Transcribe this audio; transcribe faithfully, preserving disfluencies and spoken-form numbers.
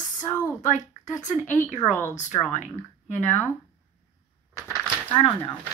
So, like, that's an eight-year-old's drawing, you know? I don't know.